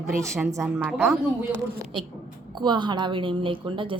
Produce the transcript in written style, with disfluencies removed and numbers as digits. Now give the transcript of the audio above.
Celebrations అనమాట. ఎక్కువ హడావిడి ఏం లేకుండా.